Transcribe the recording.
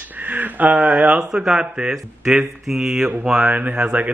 I also got this Disney one. It has like a